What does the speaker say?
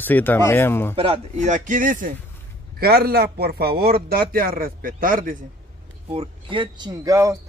Sí, también, mo. Espérate, y de aquí dice: Carla, por favor, date a respetar, dice. ¿Por qué chingados?